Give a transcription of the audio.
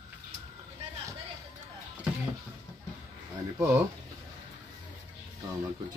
Ano po, oh. Oh, magkutsi.